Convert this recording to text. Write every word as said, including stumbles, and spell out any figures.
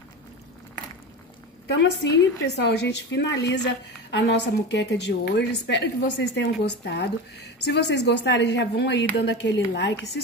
Então assim, pessoal, a gente finaliza a nossa moqueca de hoje. Espero que vocês tenham gostado. Se vocês gostarem, já vão aí dando aquele like, se